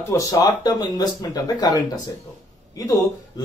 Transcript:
ಅಥವಾ short term investment ಅಂದ್ರೆ current asset. ಇದು.